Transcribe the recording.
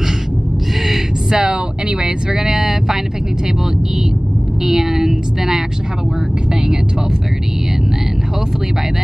So anyways, we're gonna find a picnic table, eat, and then I actually have a work thing at 12:30, and then hopefully by then